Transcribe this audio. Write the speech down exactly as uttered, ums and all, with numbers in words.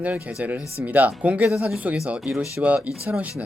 게재를 했습니다. 공개된 사진 속에서 이로 씨와 이찬원 씨는